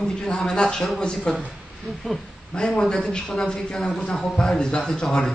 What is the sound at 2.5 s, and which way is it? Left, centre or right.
A man's voice, centre.